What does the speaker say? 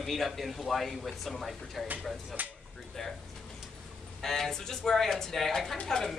Meet up in Hawaii with some of my fruitarian friends. We have a group there. And so just where I am today, I kind of have a